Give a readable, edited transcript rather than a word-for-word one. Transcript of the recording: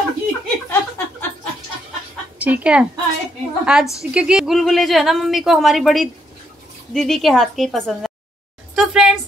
ठीक है आज, क्योंकि गुलगुले जो है ना मम्मी को हमारी बड़ी दीदी के हाथ के ही पसंद है। तो फ्रेंड्स।